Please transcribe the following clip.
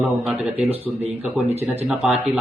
ఉన్నట్టుగా తెలుస్తుంది. ఇంకా కొన్ని చిన్న చిన్న పార్టీలు.